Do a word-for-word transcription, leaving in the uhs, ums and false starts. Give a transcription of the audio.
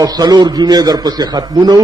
څلور جمعې در پسې ختمونه.